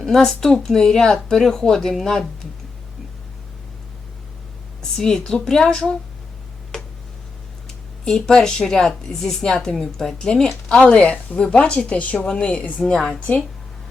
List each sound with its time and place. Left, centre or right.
0.0 s speech: centre
4.8 s speech: centre
8.0 s speech: centre; by 12.8 s left
12.8 s speech: centre